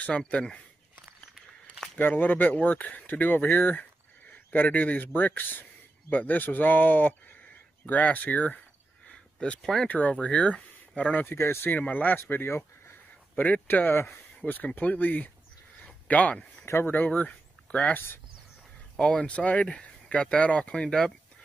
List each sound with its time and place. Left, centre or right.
0.0 s speech: left
2.0 s speech: left
9.1 s a sound: centre
9.8 s speech: left
11.3 s speech: left
11.9 s speech: left
12.3 s speech: left
13.4 s speech: left
14.4 s speech: left
17.9 s speech: left
18.9 s speech: centre
19.3 s speech: left